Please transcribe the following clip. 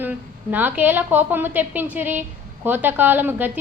నాకేల కోపము తెప్పించిరి? కోతకాలము గతి.